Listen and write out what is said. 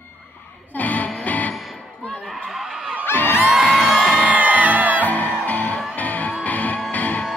下一首歌不了了之。